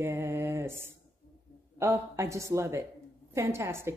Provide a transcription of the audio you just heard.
Yes. Oh, I just love it. Fantastic.